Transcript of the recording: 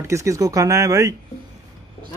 किस किस को खाना है भाई?